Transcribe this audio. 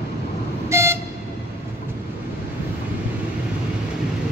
(no speech)